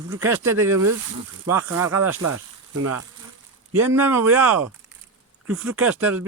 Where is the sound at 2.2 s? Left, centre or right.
Right.